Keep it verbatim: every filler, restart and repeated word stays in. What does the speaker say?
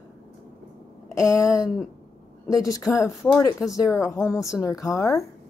And they just couldn't afford it 'cause they were homeless in their car.